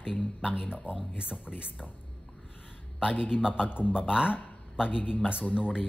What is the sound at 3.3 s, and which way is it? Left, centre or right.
Speech, centre.